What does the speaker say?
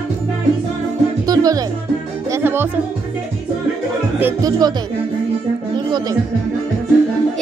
Tudo que eu tenho. Nessa bolsa tem tudo que eu tenho. Tudo que eu tenho.